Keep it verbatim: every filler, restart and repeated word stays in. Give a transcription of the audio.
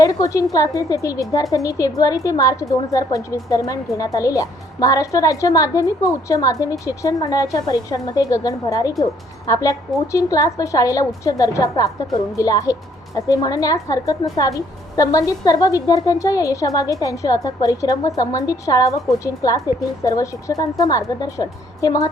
Coaching classes येथील विद्यार्थ्यांनी February ते मार्च दोन हजार पंचवीस दरम्यान घेण्यात आलेल्या महाराष्ट्र राज्य माध्यमिक व उच्च माध्यमिक शिक्षण मंडळाच्या परीक्षांमध्ये गगन भरारी घेऊन आपल्या कोचिंग क्लास व शाळेला उच्च दर्जा प्राप्त करून दिला आहे, असे म्हणण्यास हरकत नसावी. संबंधित सर्व विद्यार्थ्यांच्या या यशामागे त्यांचे अथक परिश्रम व संबंधित शाळा व कोचिंग क्लास येथील सर्व शिक्षकांचं मार्गदर्शन हे महत्त्वाचे.